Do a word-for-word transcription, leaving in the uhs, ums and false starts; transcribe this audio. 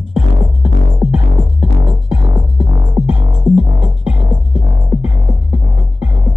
(no speech)